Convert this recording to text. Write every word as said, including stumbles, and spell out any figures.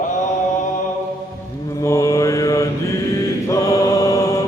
Многая літа.